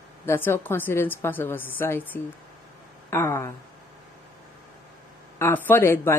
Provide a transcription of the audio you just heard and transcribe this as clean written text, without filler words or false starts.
That all constituent parts of our society are afforded by.